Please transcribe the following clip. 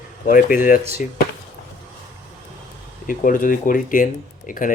পরে পেজে যাচ্ছি, ইকুয়াল যদি করি 10, এখানে।